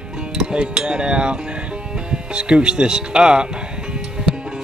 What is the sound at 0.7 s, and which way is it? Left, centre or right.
Speech, right.